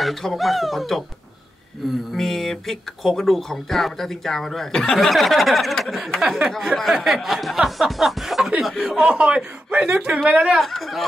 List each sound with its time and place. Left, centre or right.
0.0 s speech: centre
2.1 s speech: centre
6.2 s speech: centre
9.7 s speech: right
10.6 s speech: centre